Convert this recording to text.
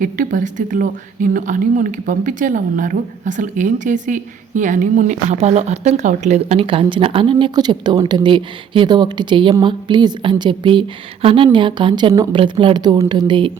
ఎట్టి పరిస్థితుల్లో నిన్ను హనీమూన్కి పంపించేలా ఉన్నారు. అసలు ఏం చేసి ఈ హనీమూన్ని ఆపాలో అర్థం కావట్లేదు అని కాంచన అనన్యకు చెప్తూ ఉంటుంది. ఏదో ఒకటి చెయ్యమ్మా ప్లీజ్ అని చెప్పి అనన్య కాంచన్ను బ్రతిమలాడుతూ ఉంటుంది.